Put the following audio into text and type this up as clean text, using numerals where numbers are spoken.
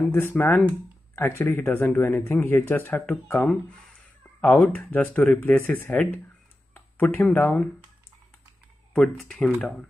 And this man, actually he doesn't do anything. He just have to come out just to replace his head, put him down, put him down.